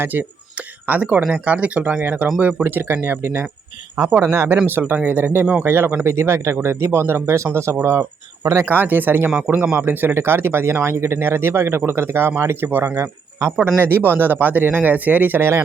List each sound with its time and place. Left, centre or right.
0.0 s a man's voice: right
8.6 s a man's voice: right
10.2 s a man's voice: right
15.4 s speech: right